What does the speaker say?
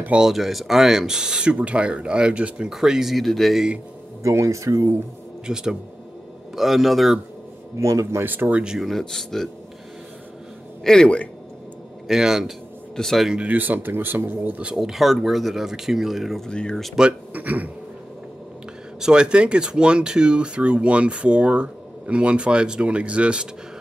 Apologize. I am super tired. I have just been crazy today going through just another one of my storage units that, anyway, and deciding to do something with some of all this old hardware that I've accumulated over the years. But so I think it's 1.2 through 1.4, and 1.5s don't exist.